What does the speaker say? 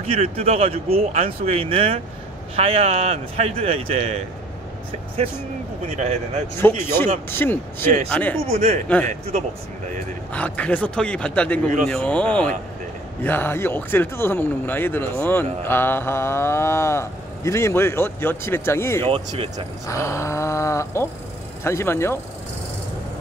줄기를 뜯어가지고 안속에 있는 하얀 살들, 이제 새순 부분이라 해야 되나요? 줄기 연한 심 네, 심 안에 부분을 네. 네, 뜯어 먹습니다, 얘들이. 아, 그래서 턱이 발달된 거군요. 그렇습니다. 네. 야, 이 억새를 뜯어서 먹는구나, 얘들은. 그렇습니다. 아하. 이름이 뭐예요? 여치배짱이? 여치배짱이죠. 아, 어? 잠시만요.